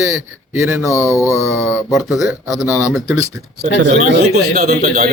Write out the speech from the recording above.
ಏನೇನು ಬರ್ತದೆ ಅದು ನಾನು ಆಮೇಲೆ ತಿಳಿಸ್ತೇನೆ. ಭೂಕುಸಿತ ಆದಂತ ಜಾಗ.